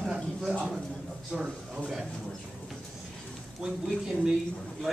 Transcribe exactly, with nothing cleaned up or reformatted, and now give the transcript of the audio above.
I'm an observer. Okay. We, we can meet.